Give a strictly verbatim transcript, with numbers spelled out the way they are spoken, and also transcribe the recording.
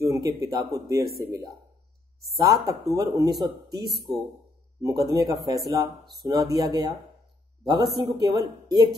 जो उनके पिता को देर से मिला। सात अक्टूबर उन्नीस सौ तीस को मुकदमे का फैसला सुना दिया गया। भगत सिंह को केवल एक।